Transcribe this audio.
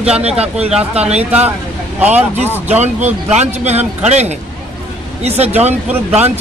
जाने का कोई रास्ता नहीं था। और जिस जौनपुर ब्रांच में हम खड़े हैं, इस जौनपुर ब्रांच।